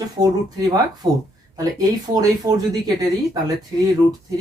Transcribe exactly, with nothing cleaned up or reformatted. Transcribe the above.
Four root three ভাগ four. তাহলে এই ফোর এই ফোর যদি কেটে দিই, তাহলে three root three.